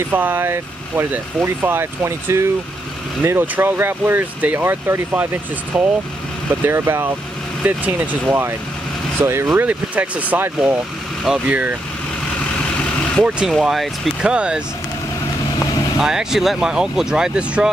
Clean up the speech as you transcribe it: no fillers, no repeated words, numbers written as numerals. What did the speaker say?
What is it, 4522 Nitto Trail Grapplers. They are 35 inches tall, but they're about 15 inches wide. So it really protects the sidewall of your 14 wides, because I actually let my uncle drive this truck.